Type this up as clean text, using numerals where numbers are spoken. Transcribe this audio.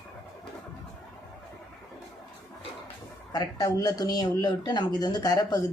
கரெக்டாக உள்ள துணியை உள்ளே விட்டு நமக்கு இது வந்து கரைப்பகுதி.